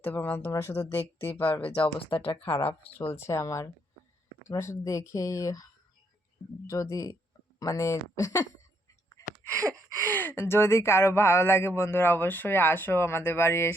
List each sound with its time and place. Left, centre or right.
0.0 s speech: left
2.0 s speech: left
2.6 s speech: left
6.7 s speech: left
9.2 s a sound: left
10.1 s speech: left